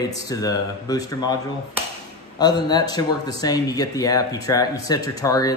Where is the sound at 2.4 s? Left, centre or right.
Centre.